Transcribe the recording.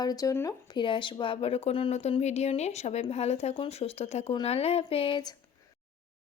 জন্য। ফিরে আসবো আবারও কোনো নতুন ভিডিও নিয়ে। সবাই ভালো থাকুন, সুস্থ থাকুন। আল্লাহ হাফেজ।